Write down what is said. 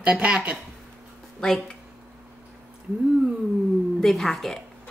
They pack it. Like, ooh. They pack it.